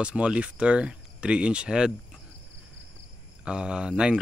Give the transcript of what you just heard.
Small lifter, 3-inch head, 9.